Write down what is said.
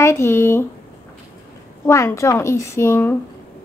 下一题，万众一心。